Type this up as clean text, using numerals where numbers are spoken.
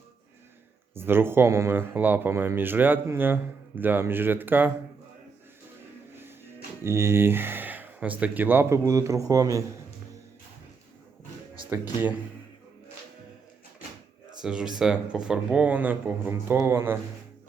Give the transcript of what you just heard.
З рухомими лапами міжрядня для міжрядка. І ось такі лапи будуть рухомі. Ось такі. Це ж все пофарбоване, погрунтоване.